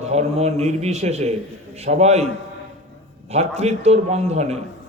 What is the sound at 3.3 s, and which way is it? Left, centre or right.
A man's voice, right.